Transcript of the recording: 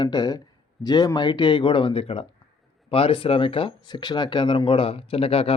అంటే JMITI కూడా ఉంది ఇక్కడ. పారిశ్రామిక శిక్షణా కేంద్రం కూడా చిన్నకాకాని.